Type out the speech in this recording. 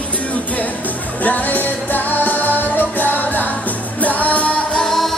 つけられたのかな。